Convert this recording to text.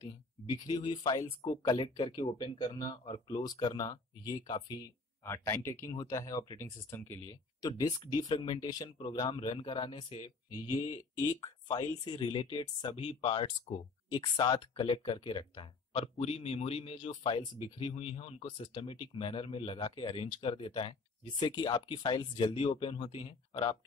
हैं। बिखरी हुई फाइल्स को कलेक्ट करके ओपन करना और क्लोज करना ये काफ़ी टाइम टेकिंग होता है ऑपरेटिंग सिस्टम के लिए। तो disk defragmentation program run कराने से ये एक फाइल से रिलेटेड सभी पार्ट्स को एक साथ कलेक्ट करके रखता है और पूरी मेमोरी में जो फाइल्स बिखरी हुई हैं उनको सिस्टमेटिक मैनर में लगा के अरेंज कर देता है, जिससे कि आपकी फाइल्स जल्दी ओपन होती हैं और